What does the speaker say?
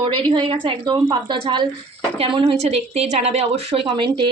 Ready হয়ে গেছে একদম পাবদা ঝাল। কেমন হয়েছে দেখতে জানাবে অবশ্যই কমেন্টে।